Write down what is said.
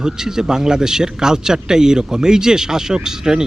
হচ্ছে যে বাংলাদেশের কালচারটাই এরকম। এই যে শাসক শ্রেণী।